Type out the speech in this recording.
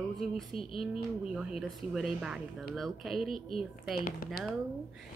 If we see any, we go ahead and see where they bodies are located. If they know.